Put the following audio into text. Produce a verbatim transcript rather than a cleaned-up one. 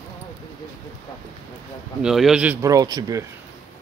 Да, я здесь брал тебе.